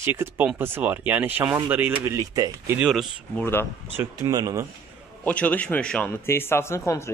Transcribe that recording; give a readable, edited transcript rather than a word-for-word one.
Yakıt pompası var. Yani şamandarıyla birlikte. Gidiyoruz buradan. Söktüm ben onu. O çalışmıyor şu anda. Tesisatını kontrol